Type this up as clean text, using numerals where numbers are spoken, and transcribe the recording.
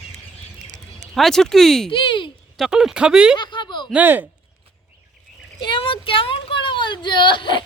High Chhutki, কি? Chocolate খাবি? হ্যাঁ, খাবো। নে। এমন কেমন করে বলছো?